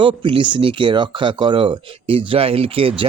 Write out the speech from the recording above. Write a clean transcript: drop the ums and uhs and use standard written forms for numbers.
ফিলিস্তিনিকে রক্ষা করো, ইসরায়েলকে।